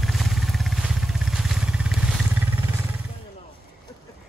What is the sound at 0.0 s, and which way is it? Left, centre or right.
Vehicle, centre.